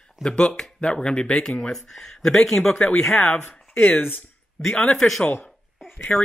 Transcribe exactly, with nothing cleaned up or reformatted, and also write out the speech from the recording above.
The book that we're gonna be baking with. The baking book that we have is the unofficial Harry